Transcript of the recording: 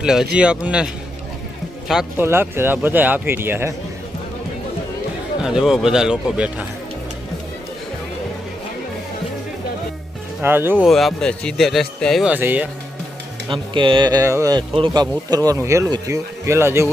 એટલે હજી આપણને થાક તો લાગશે. આ બધા હાફી રહ્યા છે. આ જુઓ, બધા લોકો બેઠા છે. આ જુઓ, આપણે સીધે રસ્તે આવ્યા છીએ. આમ કે હવે થોડુંક આમ ઉતરવાનું હેલું થયું, પેલા જેવું.